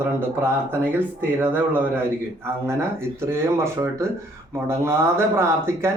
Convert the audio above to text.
12, പ്രാർത്ഥനയിൽ സ്ഥിരത ഉള്ളവരായിരിക്കും. അങ്ങനെ ഇത്രയും വർഷമായിട്ട് മുടങ്ങാതെ പ്രാർത്ഥിക്കാൻ.